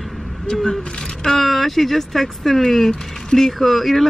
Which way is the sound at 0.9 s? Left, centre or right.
Centre.